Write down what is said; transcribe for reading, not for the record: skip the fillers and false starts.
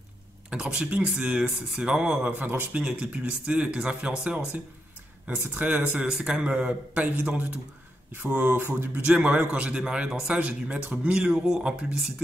Un dropshipping, c'est vraiment, enfin, dropshipping avec les publicités, avec les influenceurs aussi, c'est quand même pas évident du tout. Il faut du budget. Moi-même, quand j'ai démarré dans ça, j'ai dû mettre 1000 euros en publicité.